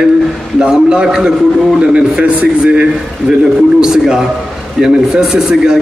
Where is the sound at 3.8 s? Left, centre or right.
Centre.